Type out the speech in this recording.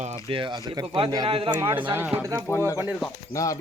அப்படியே அதை கட் பண்ணி இப்போ பார்த்தீங்கன்னா இதெல்லாம் மாடு சாணி போட்டு தான் பண்ணியிருக்கோம். நான்.